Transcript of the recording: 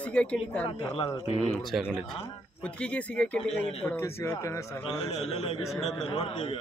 ಸಿಗಾಕೊಂಡಿತ್ತ ಅಂತ. ಹ್ಞೂ, ಸಿಗಾಕೊಂಡೈತಿ. ಕುತ್ತಿಗೆಗೆ ಸಿಗಾಕೊಂಡಿರಂಗಿತ್ತು.